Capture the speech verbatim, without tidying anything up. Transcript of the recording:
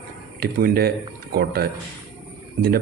ടിപ്പുവിന്റെ കോട്ട. ഇതിന്റെ.